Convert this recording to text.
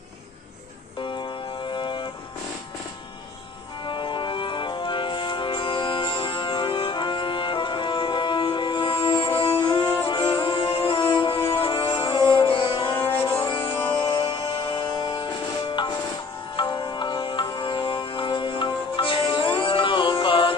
ছিন্ন।